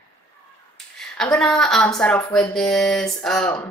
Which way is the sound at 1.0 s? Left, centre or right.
Centre.